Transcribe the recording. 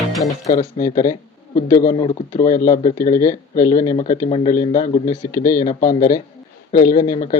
ನಮಸ್ಕಾರ ಸ್ನೇಹಿತರೆ, ಉದ್ಯೋಗವನ್ನು ಹುಡುಕುತ್ತಿರುವ ಎಲ್ಲ ಅಭ್ಯರ್ಥಿಗಳಿಗೆ ರೈಲ್ವೆ ನೇಮಕಾತಿ ಮಂಡಳಿಯಿಂದ ಗುಡ್ ನ್ಯೂಸ್ ಸಿಕ್ಕಿದೆ. ಏನಪ್ಪಾ ಅಂದರೆ, ರೈಲ್ವೆ ನೇಮಕಾತಿ.